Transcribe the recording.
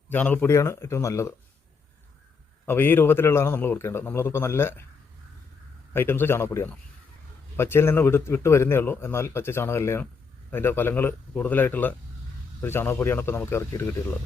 ചാണകപ്പൊടിയാണ് ഏറ്റവും നല്ലത്. അപ്പോൾ ഈ രൂപത്തിലുള്ളതാണ് നമ്മൾ കൊടുക്കേണ്ടത്. നമ്മളതിപ്പോൾ നല്ല ഐറ്റംസ് ചാണകപ്പൊടിയാണ്. പച്ചയിൽ നിന്ന് വിട്ട് വരുന്നേ ഉള്ളൂ. എന്നാൽ പച്ച ചാണകമല്ലാണ് അതിന്റെ ഫലങ്ങൾ കൂടുതലായിട്ടുള്ള ഒരു ചാണകപ്പൊടിയാണ് ഇപ്പോൾ നമുക്ക് ഇറക്കിയിട്ട് കിട്ടിയിട്ടുള്ളത്.